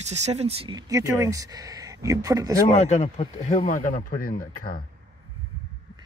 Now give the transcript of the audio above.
It's a 7. You're doing. You put it this way. Who am I going to put? Who am I going to put in the car?